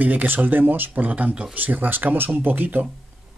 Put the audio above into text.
Pide que soldemos, por lo tanto, si rascamos un poquito,